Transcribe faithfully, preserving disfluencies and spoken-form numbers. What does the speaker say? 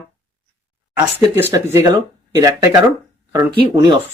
আজকের কেসটা পিছিয়ে গেল? এর একটাই কারণ, কারণ কি উনি অসুস্থ।